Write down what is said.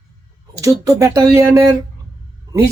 যুদ্ধ ব্যাটালিয়নের।